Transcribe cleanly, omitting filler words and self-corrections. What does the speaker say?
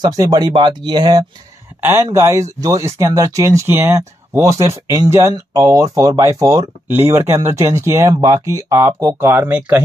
सबसे बड़ी बात यह है। एंड गाइज जो इसके अंदर चेंज किए हैं वो सिर्फ इंजन और 4x4 liver के अंदर चेंज किए हैं, बाकी आपको कार में कहीं।